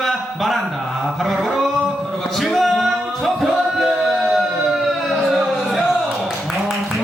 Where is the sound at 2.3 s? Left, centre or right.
Centre.